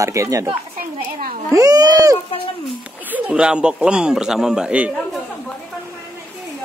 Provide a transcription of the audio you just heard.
Targetnya dong. Rampok lem bersama Mbak E.